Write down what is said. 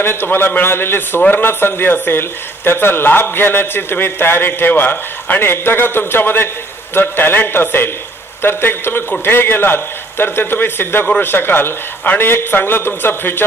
तुम्हाला मिळालेली सुवर्ण संधी असेल, त्याचा लाभ घेण्याची तुम्ही तयारी ठेवा. आणि एकदा का तुमच्यामध्ये जर टॅलेंट असेल तर ते तुम्ही कुठेही गेलात तर ते तुम्ही सिद्ध करू शकाल आणि एक चांगलं तुमचं फ्युचर.